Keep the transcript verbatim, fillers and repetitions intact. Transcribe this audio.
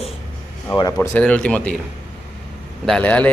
Ahora, por ser el último tiro. Dale, dale.